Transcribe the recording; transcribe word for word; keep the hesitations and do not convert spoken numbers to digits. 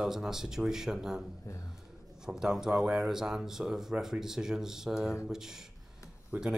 In that situation, um, Yeah. from down to our errors and sort of referee decisions, um, Yeah. which we're going to.